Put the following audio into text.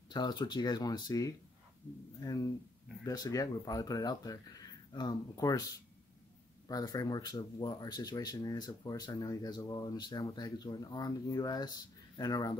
Tell us what you guys want to see, and best of yet, we'll probably put it out there. Of course, by the frameworks of what our situation is, of course, I know you guys will all understand what the heck is going on in the U.S. and around.